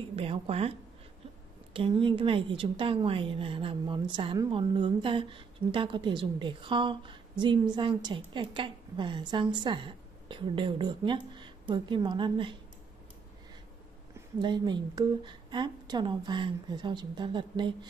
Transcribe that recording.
Béo quá. Cái này thì chúng ta ngoài là làm món rán, món nướng ra, chúng ta có thể dùng để kho, rim, rang cháy cạnh và rang sả đều được nhé. Với cái món ăn này. Đây mình cứ áp cho nó vàng rồi sau chúng ta lật lên.